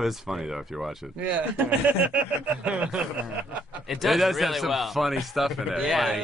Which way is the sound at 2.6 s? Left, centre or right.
Right.